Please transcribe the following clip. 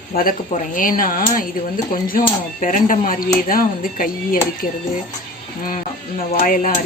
வதக்க போகிறேன். ஏன்னா இது வந்து கொஞ்சம் பிரண்ட மாதிரியே தான் வந்து கை அரிக்கிறது, வாயெல்லாம்.